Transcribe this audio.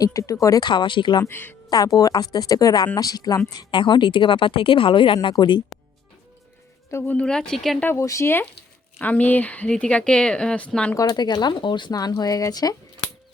একটু একটু করে খাওয়া শিখলাম, তারপর আস্তে আস্তে করে রান্না শিখলাম। এখন ঋতিকা পাপা থেকে ভালোই রান্না করি। তো বন্ধুরা, চিকেনটা বসিয়ে আমি ঋতিকাকে স্নান করাতে গেলাম, ওর স্নান হয়ে গেছে।